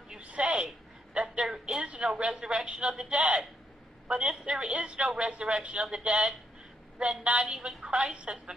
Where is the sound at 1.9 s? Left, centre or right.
Right; by 4.9 s centre.